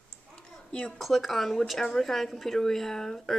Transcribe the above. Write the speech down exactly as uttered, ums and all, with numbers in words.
You click on whichever kind of computer we have, or